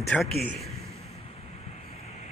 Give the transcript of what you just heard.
Kentucky.